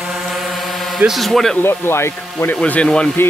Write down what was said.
This is what it looked like when it was in one piece.